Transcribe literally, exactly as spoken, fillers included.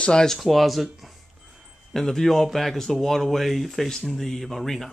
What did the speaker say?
Size closet, and the view out back is the waterway facing the marina.